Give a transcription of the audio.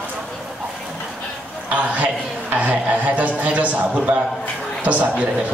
ให้เจ้าสาวพูดบ้างเจ้าสาวมีอะไรจะ